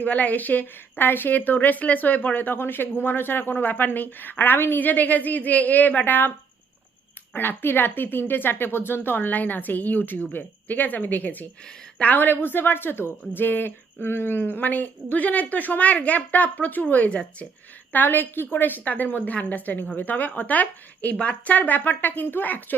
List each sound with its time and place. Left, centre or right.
0.0 s a woman's voice: left
7.3 s a woman's voice: left